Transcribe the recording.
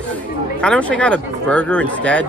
Kind of wish I got a burger instead.